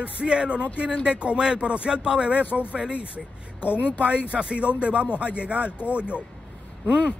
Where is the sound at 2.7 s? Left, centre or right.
Right.